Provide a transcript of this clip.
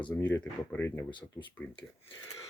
Заміряти попередню висоту спинки.